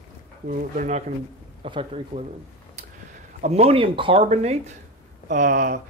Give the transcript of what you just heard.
They're not going to affect our equilibrium. Ammonium carbonate.